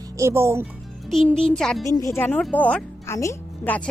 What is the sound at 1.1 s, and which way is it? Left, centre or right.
Speech, centre.